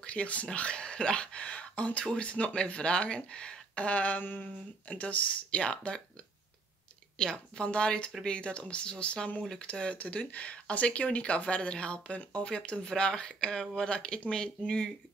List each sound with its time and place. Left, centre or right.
0.0 s speech: left
4.2 s a sound: left
4.8 s speech: left
5.6 s speech: left
7.2 s speech: centre
9.9 s speech: left